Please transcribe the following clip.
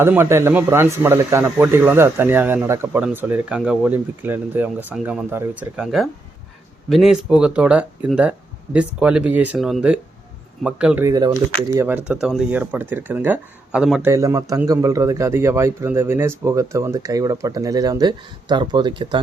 அது மட்டும் இல்லாமல் பிரான்ஸ் மெடலுக்கான போட்டிகள் வந்து அது தனியாக நடக்கப்படும் சொல்லியிருக்காங்க. ஒலிம்பிக்கிலிருந்து அவங்க சங்கம் வந்து அறிவிச்சிருக்காங்க. வினேஷ் போகத்தோட இந்த டிஸ்குவாலிஃபிகேஷன் வந்து மக்கள் ரீதியில் வந்து பெரிய வருத்தத்தை வந்து ஏற்படுத்தியிருக்குதுங்க. அது மட்டும் இல்லாமல் தங்கம் வெல்றதுக்கு அதிக வாய்ப்பு இருந்த வினேஷ் போகத்தை வந்து கைவிடப்பட்ட நிலையில் வந்து தற்போதைக்கு.